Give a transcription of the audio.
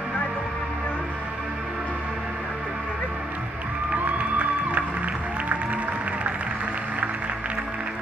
Най-долу.